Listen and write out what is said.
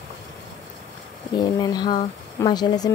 ये मैनहा माशाल्लाह से।